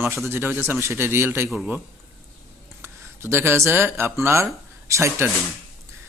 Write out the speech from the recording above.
আমার সাথে যেটা হইতেছে আমি সেটাই রিয়েলটাই করব। তো দেখা যাচ্ছে আপনার 60টা ডিম।